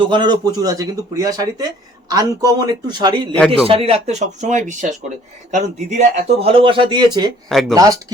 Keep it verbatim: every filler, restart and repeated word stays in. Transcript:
দোকানেরও প্রচুর আছে, কিন্তু প্রিয়া শাড়িতে আনকমন একটু শাড়ি, লেটেস্ট একদম। শাড়ি রাখতে সবসময় বিশ্বাস করে, কারণ দিদিরা এত ভালোবাসা দিয়েছে। একদম। লাস্ট।